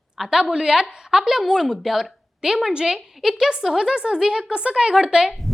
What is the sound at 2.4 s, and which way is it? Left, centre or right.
A woman's voice, centre.